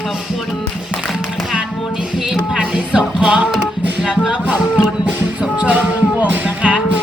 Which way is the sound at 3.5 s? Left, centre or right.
Centre.